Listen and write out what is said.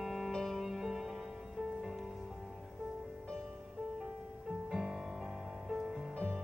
(no speech)